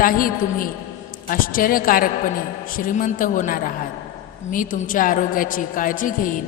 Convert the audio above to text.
तुम्ही आश्चर्यकारकपणे श्रीमंत होणार आहात. मी तुमच्या आरोग्याची काळजी घेईन.